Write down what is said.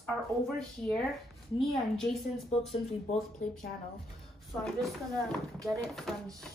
Are over here. Me and Jason's book, since we both play piano. So I'm just gonna get it from